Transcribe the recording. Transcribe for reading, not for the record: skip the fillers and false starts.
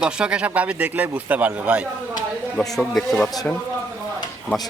দর্শক এসব গাভী দেখলেই বুঝতে পারবে ভাই। দর্শক দেখতে পাচ্ছেন।